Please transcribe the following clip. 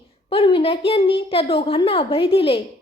पण विनायक यांनी त्या दोघांना अभय दिले.